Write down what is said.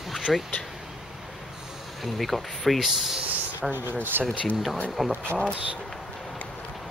Straight. And we got 379 on the pass.